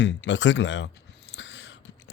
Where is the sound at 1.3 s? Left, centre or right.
Left.